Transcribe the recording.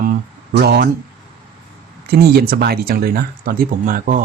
ร้อน ที่นี่เย็นสบายดีจังเลยนะ ตอนที่ผมมาก็